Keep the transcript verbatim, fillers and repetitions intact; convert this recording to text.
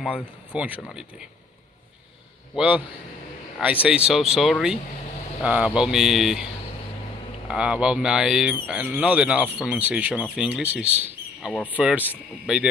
Functionality. Well, I say so sorry uh, about me, uh, about my not enough pronunciation of English. Is our first video.